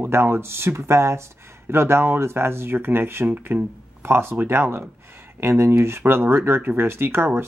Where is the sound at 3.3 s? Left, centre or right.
Right.